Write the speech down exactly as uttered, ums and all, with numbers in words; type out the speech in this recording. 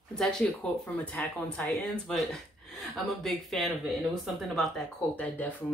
It's actually a quote from Attack on Titans, but I'm a big fan of it. And it was something about that quote that definitely